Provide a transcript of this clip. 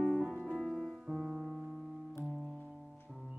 (no speech)